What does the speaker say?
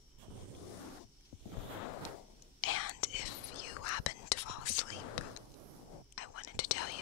And if you happen to fall asleep, I wanted to tell you.